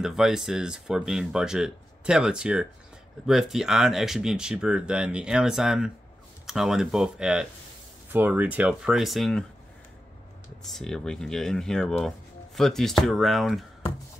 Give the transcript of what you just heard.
Devices for being budget tablets here, with the On actually being cheaper than the Amazon when they're both at full retail pricing. Let's see if we can get in here. We'll flip these two around.